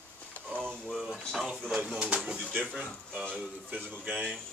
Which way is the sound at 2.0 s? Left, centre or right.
Right.